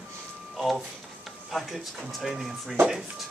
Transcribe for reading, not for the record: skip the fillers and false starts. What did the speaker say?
of packets containing a free gift.